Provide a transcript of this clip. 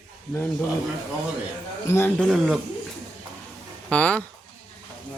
ম্যান্টলের লোক। হ্যাঁ।